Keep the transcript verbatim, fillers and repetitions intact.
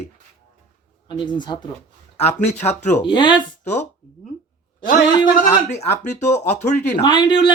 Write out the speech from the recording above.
আমি একজন ছাত্র। আপনি ছাত্র? ইয়েস। তো আপনি আপনি তো অথরিটি না। Mind your.